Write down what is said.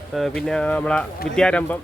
പിന്നെ നമ്മളെ വിദ്യാരംഭം.